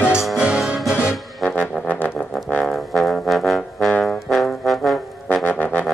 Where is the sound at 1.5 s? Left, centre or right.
Left.